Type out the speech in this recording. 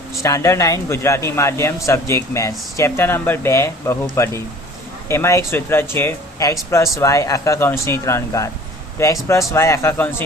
Standard 9, Gujarati માધ્યમ, subject maths, chapter number 2, બહુપદી. એમાં એક સૂત્ર છે, x plus Y આખા કૌંસની ત્રણ ઘાત. તો x plus Y આખા કૌંસની.